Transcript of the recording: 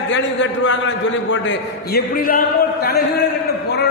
கேள்வி கேட்டுருவாங்கன்னு சொல்லி போட்டு எப்படிலாமோ தலைகீழ ரெண்டு.